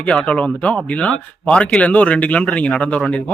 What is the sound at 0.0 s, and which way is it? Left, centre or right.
Speech, centre.